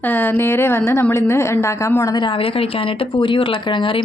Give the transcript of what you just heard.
നേരെ വന്ന് നമ്മളിന്ന് ഉണ്ടാക്കാൻ പോണത് രാവിലെ കഴിക്കാനായിട്ട് പൂരി ഉരുളക്കിഴങ്ങ് കറി.